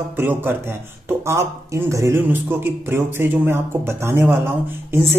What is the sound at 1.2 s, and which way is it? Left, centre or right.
Speech, right.